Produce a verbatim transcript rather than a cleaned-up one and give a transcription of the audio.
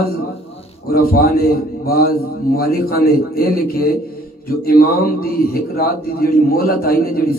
उरफा ने, बाज़ मुअर्रिखा ने ये लिखे जो इमाम दी एक रात दी जेड़ी मोहलत आई ने, जेड़ी।